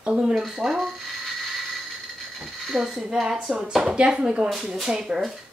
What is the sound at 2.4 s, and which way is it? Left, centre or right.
Speech, centre.